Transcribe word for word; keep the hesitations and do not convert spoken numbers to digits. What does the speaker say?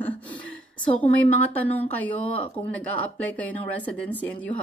So, kung may mga tanong kayo, kung nag-a-apply kayo ng residency and you have